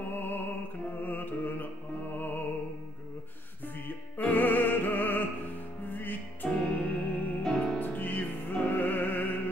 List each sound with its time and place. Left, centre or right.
0.1 s music: left
3.8 s music: left
7.4 s music: centre
7.8 s music: left